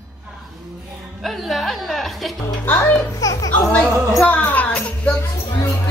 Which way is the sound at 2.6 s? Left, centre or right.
Left.